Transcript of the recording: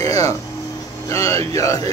Yeah.